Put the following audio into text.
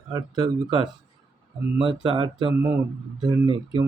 अर्थ विकास, मचा अर्थ मौन धरणे किंवा.